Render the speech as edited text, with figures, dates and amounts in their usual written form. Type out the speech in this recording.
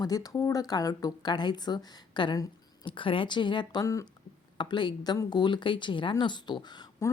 मध्ये थोडं काळं टोक काढायचं, कारण खऱ्या चेहऱ्यात पण आपलं एकदम गोल काही चेहरा नसतो. म्हणून.